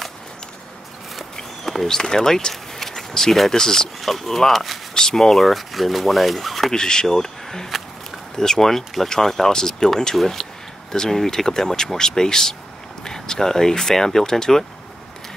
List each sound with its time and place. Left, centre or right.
1.6 s a sound: centre
1.9 s speech: centre
4.0 s speech: centre
4.9 s speech: centre
5.4 s speech: centre
6.7 s speech: left